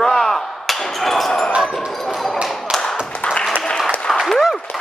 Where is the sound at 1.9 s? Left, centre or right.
Centre.